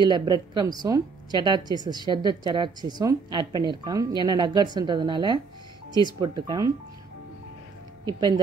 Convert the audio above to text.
இதில் bread க்ரம்ஸும் cheddar cheese, shredded cheddar சீஸும் add பண்ணியிருக்கேன். ஏன்னா நக்கட்ஸுன்றதுனால சீஸ் போட்டிருக்கேன். இப்போ இந்த